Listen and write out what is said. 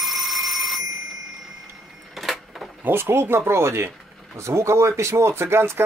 Музклуб на проводе. Звуковое письмо цыганской.